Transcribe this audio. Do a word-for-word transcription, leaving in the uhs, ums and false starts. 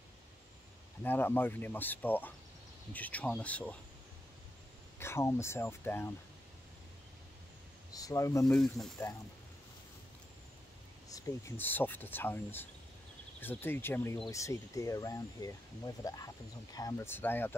And now that I'm over near my spot, I'm just trying to sort of calm myself down, slow my movement down, speak in softer tones, because I do generally always see the deer around here, and whether that happens on camera today, I don't.